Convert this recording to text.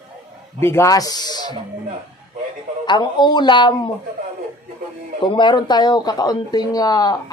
Bigas. Ang ulam, kung meron tayo kakaunting